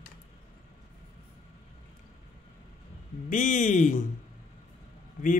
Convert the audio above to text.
B. B.